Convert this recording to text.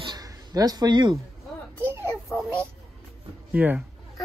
That's for you. This is for me. Yeah.